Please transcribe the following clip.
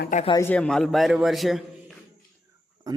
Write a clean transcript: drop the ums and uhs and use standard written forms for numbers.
આટા ખાય છે, માલ બરાબર છે.